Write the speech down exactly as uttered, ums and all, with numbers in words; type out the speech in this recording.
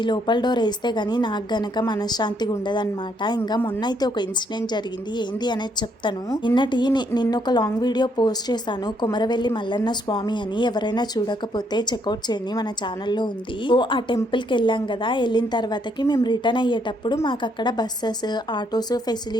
లోపల డోర్ వేస్తే గానీ నాకు గనక మనశ్శాంతిగా ఉండదన్నమాట. ఇంకా మొన్న అయితే ఒక ఇన్సిడెంట్ జరిగింది, ఏంది అనేది చెప్తాను. నిన్నటి నిన్న ఒక long video post చేశాను, కొమరవెల్లి మల్లన్న స్వామి అని. ఎవరైనా చూడకపోతే చెక్అవుట్ చేయండి, మన ఛానల్లో ఉంది. సో ఆ టెంపుల్కి వెళ్ళాం కదా, వెళ్ళిన తర్వాతకి మేము రిటర్న్ అయ్యేటప్పుడు మాకు అక్కడ buses, autos facility.